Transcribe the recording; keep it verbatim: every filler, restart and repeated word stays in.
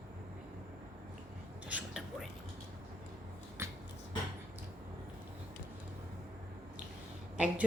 চশমাটা পরে নিই। একজন।